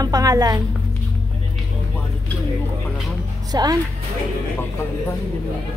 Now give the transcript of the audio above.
Ang pangalan? Saan? Bangka, iba, hindi.